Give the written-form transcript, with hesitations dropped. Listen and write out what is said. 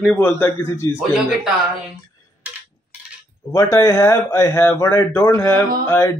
नहीं बोलता किसी चीज के अंदर। What I have, I have. What I don't have, I